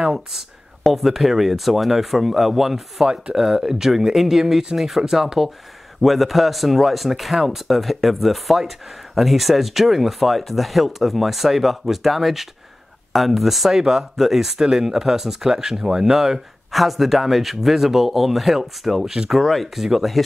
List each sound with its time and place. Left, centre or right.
0.0 s speech: centre